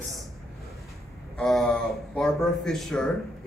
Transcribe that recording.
Barbara Fisher.